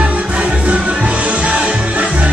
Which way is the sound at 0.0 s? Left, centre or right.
Right.